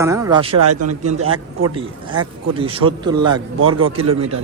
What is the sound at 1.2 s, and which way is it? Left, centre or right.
Speech, right.